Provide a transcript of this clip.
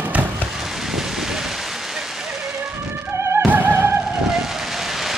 (no speech)